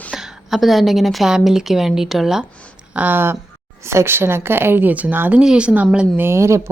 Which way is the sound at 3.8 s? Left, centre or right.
Right.